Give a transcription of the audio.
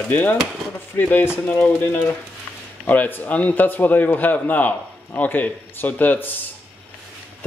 Dinner for 3 days in a row dinner. Alright, and that's what I will have now. Okay, so that's